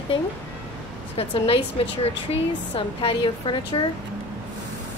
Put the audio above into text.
It's got some nice mature trees, some patio furniture.